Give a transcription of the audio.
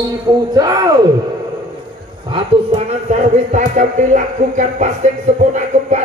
Pucau. Satu serangan servis tajam dilakukan, passing sempurna kembali.